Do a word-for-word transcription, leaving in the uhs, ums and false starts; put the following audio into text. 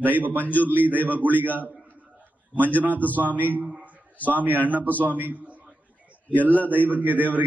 ದೈವ ಪಂಜುರ್ಲಿ, ದೈವ ಗುಳಿಗ, ಮಂಜುನಾಥ ಸ್ವಾಮಿ, ಸ್ವಾಮಿ ಅಣ್ಣಪ್ಪ ಸ್ವಾಮಿ, ಎಲ್ಲ ದೈವಕ್ಕೆ ದೇವರಿಗೆ.